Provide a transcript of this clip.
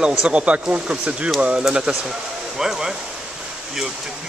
On ne se rend pas compte comme c'est dur la natation. Ouais. Puis peut-être.